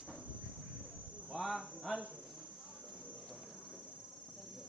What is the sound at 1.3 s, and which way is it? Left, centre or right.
Cricket, centre.